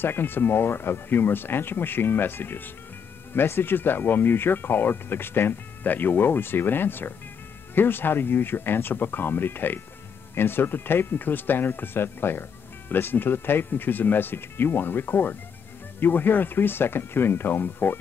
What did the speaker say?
Seconds or more of humorous answering machine messages. Messages that will amuse your caller to the extent that you will receive an answer. Here's how to use your Answerable Comedy tape. Insert the tape into a standard cassette player. Listen to the tape and choose a message you want to record. You will hear a 3-second cueing tone before